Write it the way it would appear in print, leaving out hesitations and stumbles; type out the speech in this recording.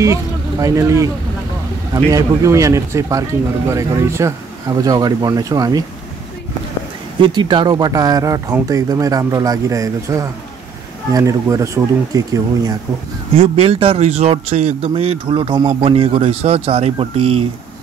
Finally हामी आइपुग्यौँ। यहाँनिर चाहिँ पार्किङहरू गरेको रहेछ। अब चाहिँ अगाडि बढ्नेछौँ हामी। यति टाढोबाट आएर ठाउँ त एकदमै राम्रो लागिरहेको छ। यहाँनिर गएर सोधौँ के के हो यहाँको। यो बेल्टार रिजोर्ट चाहिँ एकदमै ठुलो ठाउँमा बनिएको रहेछ। चारैपट्टि।